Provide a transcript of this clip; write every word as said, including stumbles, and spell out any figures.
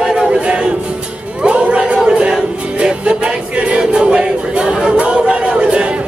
Right over them, roll right over them. If the banks get in the way, we're gonna roll right over them.